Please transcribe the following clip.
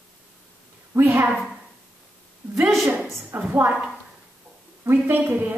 We have visions of what we think it